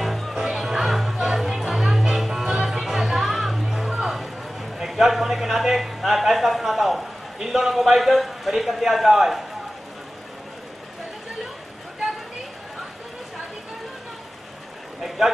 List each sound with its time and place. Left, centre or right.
0.0 s music: centre
3.9 s a sound: centre
7.4 s a man's voice: centre
15.0 s vehicle: centre